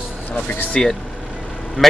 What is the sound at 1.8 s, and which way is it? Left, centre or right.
Speech, centre.